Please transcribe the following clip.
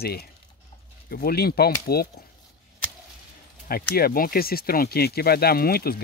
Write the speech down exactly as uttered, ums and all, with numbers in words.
Eu vou limpar um pouco. Aqui é bom que esses tronquinhos aqui vai dar muitos.